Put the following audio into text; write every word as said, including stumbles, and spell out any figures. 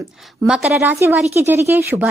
మకర రాశి వారికి జరిగే శుభ.